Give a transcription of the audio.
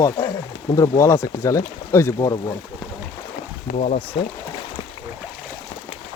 বন্ধুরা, বোয়াল আছে একটি জালে, ওই যে বড় বোয়াল, বোয়াল আছে।